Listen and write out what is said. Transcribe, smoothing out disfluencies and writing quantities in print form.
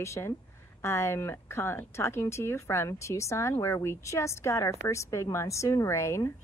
I'm talking to you from Tucson, where we just got our first big monsoon rain.